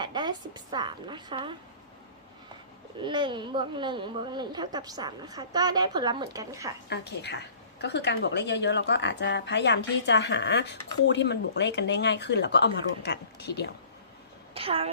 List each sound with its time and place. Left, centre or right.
0.0 s a woman's voice: centre
3.0 s speech: centre
6.9 s a woman's voice: left
14.5 s a woman's voice: right